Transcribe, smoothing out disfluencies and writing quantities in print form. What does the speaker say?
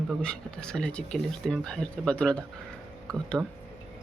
बघू शकत असाल, याची क्लिअर तुम्ही बाहेरच्या बाजूला दाखवतो.